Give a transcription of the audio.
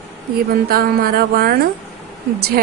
ये बनता हमारा वर्ण झ।